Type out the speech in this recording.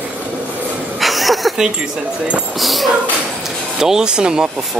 Thank you, Sensei. Don't loosen them up before.